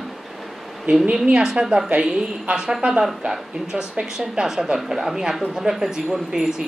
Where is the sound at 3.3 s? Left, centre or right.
Centre.